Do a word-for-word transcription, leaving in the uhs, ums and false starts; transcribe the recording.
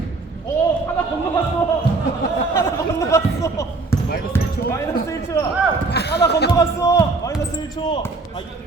어, 하나 건너갔어. 하나 건너갔어. 마이너스 일 초. 마이너스 일 초. 하나 건너갔어. 마이너스 일 초. 아,